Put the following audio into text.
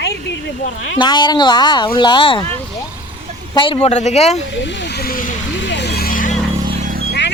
நான் இறங்கவா உள்ள பயிர் போடுறதுக்கு?